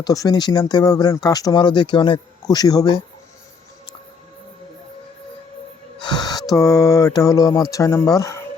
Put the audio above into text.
Finishing আনতে পারবেন, কাস্টমারও দেখে অনেক খুশি হবে। তো এটা হলো আমার 6 নাম্বার।